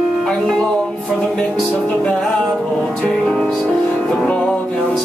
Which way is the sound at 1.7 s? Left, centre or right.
Centre.